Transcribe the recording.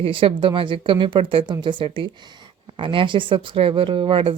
हे शब्द माझे कमी पडत आहेत तुमच्यासाठी आणि असे सबस्क्रायबर वाढत.